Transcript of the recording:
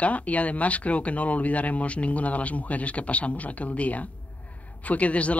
Y además creo que no lo olvidaremos ninguna de las mujeres que pasamos aquel día, fue que desde